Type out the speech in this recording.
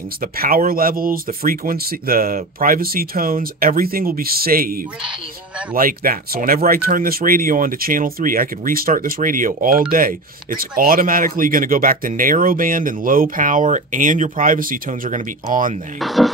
The power levels, the frequency, the privacy tones, everything will be saved like that. So whenever I turn this radio on to channel 3, I could restart this radio all day. It's automatically going to go back to narrowband and low power, and your privacy tones are going to be on there.